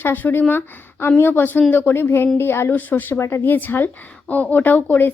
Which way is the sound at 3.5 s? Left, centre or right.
Left.